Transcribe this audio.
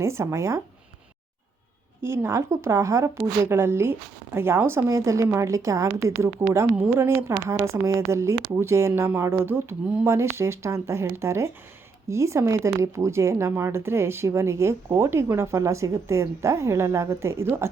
ಸಮಯ. ಈ 4 ಪ್ರಹಾರ ಪೂಜೆಗಳಲ್ಲಿ ಯಾವ ಸಮಯದಲ್ಲಿ ಮಾಡಲಿಕ್ಕೆ ಆಗದಿದ್ದರೂ ಕೂಡ ಮೂರನೇ ಪ್ರಹಾರ ಸಮಯದಲ್ಲಿ ಪೂಜೆಯನ್ನು ಮಾಡೋದು ತುಂಬಾ ಶ್ರೇಷ್ಠ ಅಂತ ಹೇಳ್ತಾರೆ. ಈ ಸಮಯದಲ್ಲಿ ಪೂಜೆಯನ್ನು ಮಾಡಿದ್ರೆ ಶಿವನಿಗೆ ಕೋಟಿ ಗುಣಫಲ ಸಿಗುತ್ತೆ ಅಂತ ಹೇಳಲಾಗುತ್ತೆ. ಇದು.